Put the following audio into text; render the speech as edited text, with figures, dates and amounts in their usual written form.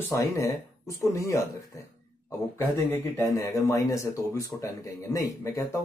Sign है उसको नहीं याद रखते हैं। अब वो कह देंगे कि 10 है, अगर माइनस है तो भी उसको 10 कहेंगे। नहीं, मैं कहता हूं।